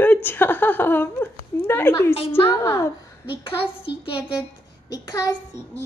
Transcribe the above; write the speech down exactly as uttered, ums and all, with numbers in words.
Good job. Nice And Mama, job. Because you did it, because you.